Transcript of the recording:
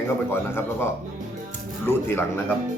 เข้าไปก่อนนะครับ แล้วก็ รูดทีหลังนะครับ